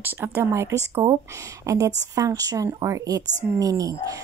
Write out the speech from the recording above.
Of the microscope and its function or its meaning.